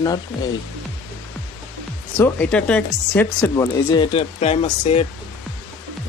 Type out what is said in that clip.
এই। সো এটা একটা সেট বলে, এই যে এটা প্রাইমার সেট।